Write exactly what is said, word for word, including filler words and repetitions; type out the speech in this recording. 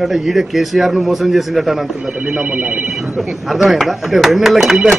ఈడే కేసీఆర్ ను మోసం చేసిండట అని అంటుందట నిన్న మొన్న. అర్థమైందా? అంటే రెండు నెలల కింద.